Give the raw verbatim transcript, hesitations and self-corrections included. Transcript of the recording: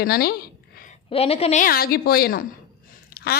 వెనుకనే ఆగిపోయెను.